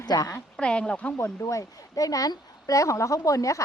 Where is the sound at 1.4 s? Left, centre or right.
Left.